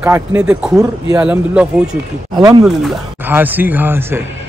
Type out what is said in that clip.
काटने थे खुर, ये अल्हम्दुलिल्लाह हो चुकी, अल्हम्दुलिल्लाह। घास ही घास है।